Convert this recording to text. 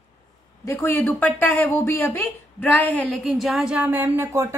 देखो ये दुपट्टा है वो भी अभी ड्राई है, लेकिन जहाँ जहाँ मैम ने कॉटन।